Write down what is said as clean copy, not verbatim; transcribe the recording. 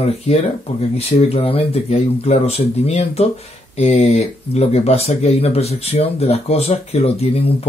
Les quiera, porque aquí se ve claramente que hay un claro sentimiento. Lo que pasa es que hay una percepción de las cosas que lo tienen un poco.